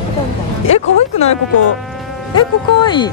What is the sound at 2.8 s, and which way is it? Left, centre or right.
Speech, centre.